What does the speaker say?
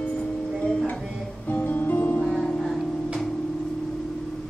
เบค่ะเบ มาค่ะ